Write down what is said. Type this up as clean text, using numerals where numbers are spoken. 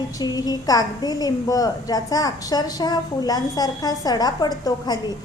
ही कागदी लिंब, ज्याचा अक्षरशः फुलांसारखा सडा पडतो खाली.